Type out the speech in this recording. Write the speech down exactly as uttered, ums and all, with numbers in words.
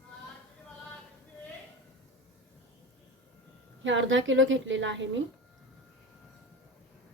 हे अर्धा किलो घेतलेलं आहे मी.